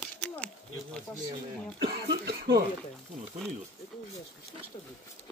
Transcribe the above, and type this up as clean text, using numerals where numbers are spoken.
Что? Последняя. Ну, напылили. Это ужасно. Что с тобой?